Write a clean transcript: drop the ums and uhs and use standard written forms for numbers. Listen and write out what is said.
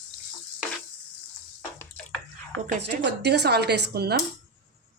Okay, కొద్దిగా salt వేసుకుందాం.